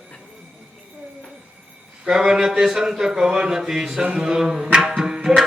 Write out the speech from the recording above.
कवन ते संत, कवन ते संत.